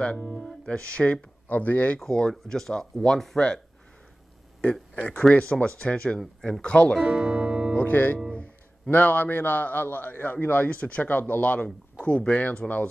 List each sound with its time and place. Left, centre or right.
0.7 s speech: left
1.5 s a man's voice: left
2.0 s speech: centre
5.3 s speech: left
7.0 s speech: centre
7.7 s a man's voice: left
11.1 s a man's voice: left
12.0 s speech: left